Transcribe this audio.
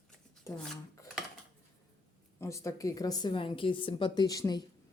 Так. Ось такий красивенький, симпатичний.